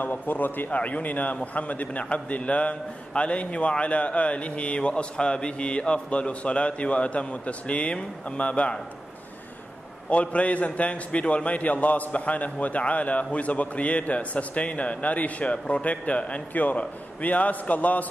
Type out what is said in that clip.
وقرة أعيننا محمد بن عبد الله عليه وعلى آله وأصحابه أفضل الصلاة وأتم التسليم. أما بعد. All praise and thanks be to Almighty Allah subhanahu wa ta'ala, who is our creator, sustainer, nourisher, protector and curer. We ask Allah.